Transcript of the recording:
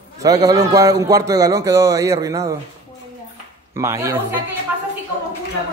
¿Sabe que solo un cuarto de galón quedó ahí arruinado? Imagínese. O sea que le pasó así como Julio.